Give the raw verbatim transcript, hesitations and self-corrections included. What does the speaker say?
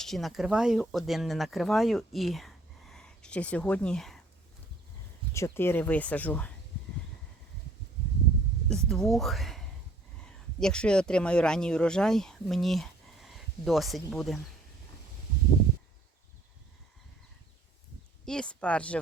Ще накриваю, один не накриваю і ще сьогодні чотири висажу. З двох, якщо я отримаю ранній урожай, мені досить буде. І спаржа.